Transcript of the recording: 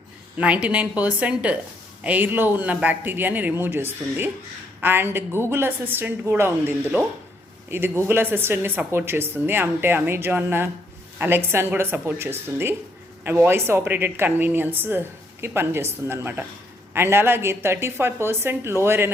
99% ఎయిర్లో ఉన్న బ్యాక్టీరియాని రిమూవ్ చేస్తుంది. And Google assistant కూడా ఉంది ఇందులో. ఇది గూగుల్ అసిస్టెంట్ని సపోర్ట్ చేస్తుంది, అంటే అమెజాన్ అలెక్సాని కూడా సపోర్ట్ చేస్తుంది. వాయిస్ ఆపరేటెడ్ కన్వీనియన్స్కి పనిచేస్తుంది అనమాట. అండ్ అలాగే 35% లోయర్.